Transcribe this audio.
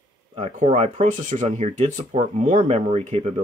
Core i processors on here did support more memory capability.